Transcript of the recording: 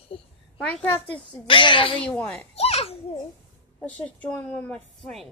Minecraft is to do whatever you want. Yeah. Let's just join with my friend.